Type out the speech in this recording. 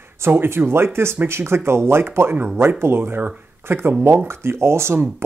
So if you like this, make sure you click the like button right below there. Click the monk, the awesome